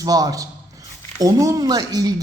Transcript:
Var. Onunla ilgili.